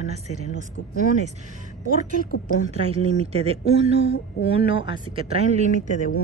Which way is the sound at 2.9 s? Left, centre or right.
Right.